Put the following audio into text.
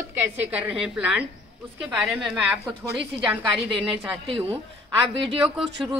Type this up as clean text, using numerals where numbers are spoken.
कैसे कर रहे हैं प्लांट, उसके बारे में मैं आपको थोड़ी सी जानकारी देना चाहती हूँ। आप वीडियो को शुरू।